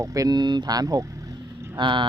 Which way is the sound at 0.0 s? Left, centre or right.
Right.